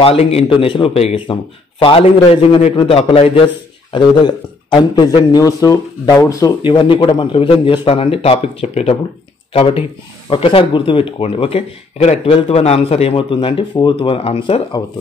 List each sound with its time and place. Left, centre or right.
0.0 s a man's voice: left